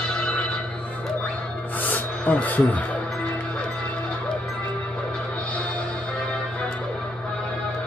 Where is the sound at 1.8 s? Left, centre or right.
Centre.